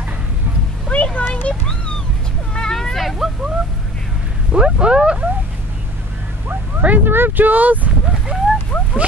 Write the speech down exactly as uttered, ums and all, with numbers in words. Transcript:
We're going to beach, Mama. Say whoop whoop. Whoop whoop. Raise the roof, Jules.